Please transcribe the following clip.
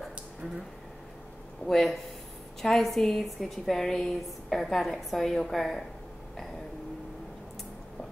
With chia seeds, goji berries, organic soy yogurt. What